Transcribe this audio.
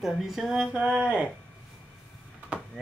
見せなさい。